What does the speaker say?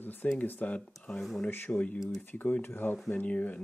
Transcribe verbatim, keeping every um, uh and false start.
The thing is that I want to show you, if you go into help menu and